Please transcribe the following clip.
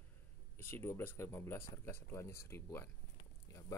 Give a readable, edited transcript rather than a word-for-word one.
Isi 12 x 15, harga satuannya seribuan. Ya.